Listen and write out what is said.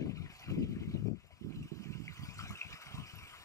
(no speech)